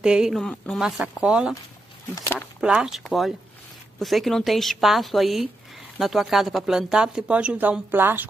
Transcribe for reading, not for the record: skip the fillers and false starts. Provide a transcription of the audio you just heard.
Numa sacola, um saco plástico, olha. Você que não tem espaço aí na tua casa para plantar, você pode usar um plástico.